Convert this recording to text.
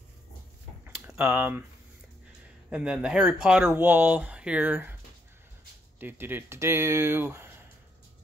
And then the Harry Potter wall here. Do, do, do, do, do.